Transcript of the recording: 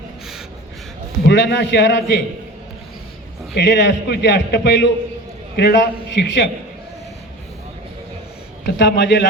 बुलढाणा शहराचे एडेल हायस्कूलचे अष्टपैलू क्रीडा शिक्षक तथा माझे.